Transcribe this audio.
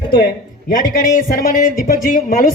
करतोय. या ठिकाणी सन्माननीय दीपकजी मालू.